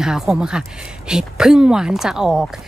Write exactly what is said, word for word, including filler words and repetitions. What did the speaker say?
หาคมอะค่ะ เห็ดผึ้งหวานจะออก